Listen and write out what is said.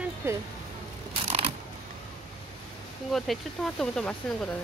센트. 이거 대추 토마토 엄청 맛있는 거잖아요.